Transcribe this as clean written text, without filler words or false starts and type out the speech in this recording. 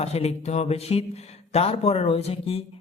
পাশে লিখতে হবে শীত। তারপরে রয়েছে কি?